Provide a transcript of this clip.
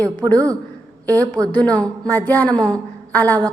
ఎప్పుడు ఏ పొద్దునో మధ్యాహ్నమో అలా.